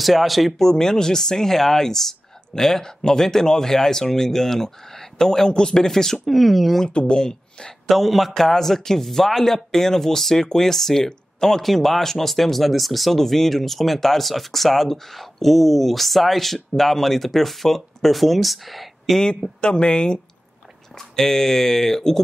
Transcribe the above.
Você acha aí por menos de R$ 100, né? R$ 99, se eu não me engano. Então é um custo-benefício muito bom. Então, uma casa que vale a pena você conhecer. Então aqui embaixo nós temos na descrição do vídeo, nos comentários afixado, o site da Amanita Perfumes e também o